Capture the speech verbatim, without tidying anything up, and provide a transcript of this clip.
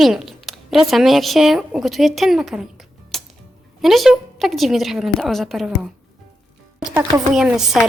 Minut. Wracamy, jak się ugotuje ten makaronik. Na razie tak dziwnie trochę wygląda. O, zaparowało. Odpakowujemy ser.